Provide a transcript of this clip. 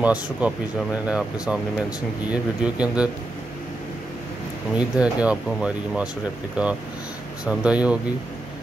Master copy जो मैंने आपके सामने मेंशन की है वीडियो के अंदर। उम्मीद है कि आपको हमारी मास्टर रेप्लिका पसंद आई होगी।